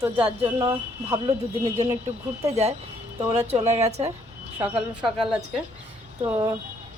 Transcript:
তো যার জন্য ভাবলো দুদিনের জন্য একটু ঘুরতে যায়। তো ওরা চলে গেছে সকাল সকাল আজকে। তো।